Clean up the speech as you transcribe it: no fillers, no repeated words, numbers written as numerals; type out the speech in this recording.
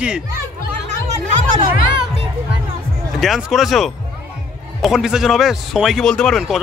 কি ড্যান্স করেছো? কখন বিসর্জন হবে সময় কি বলতে পারবেন?